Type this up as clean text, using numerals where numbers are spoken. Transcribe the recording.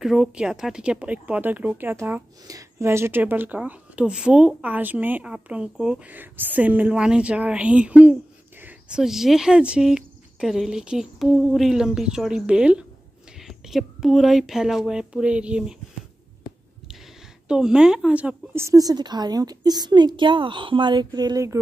Grow किया था, ठीक है, एक पौधा ग्रो किया था वेजिटेबल का, तो वो आज मैं आप लोगों को उससे मिलवाने जा रही हूँ। सो ये है जी करेले की पूरी लंबी चौड़ी बेल, ठीक है, पूरा ही फैला हुआ है पूरे एरिए में। तो मैं आज आपको इसमें से दिखा रही हूँ कि इसमें क्या हमारे करेले।